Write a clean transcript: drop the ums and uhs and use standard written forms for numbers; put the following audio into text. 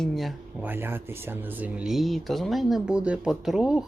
Валятися на землі, то з мене буде потроху.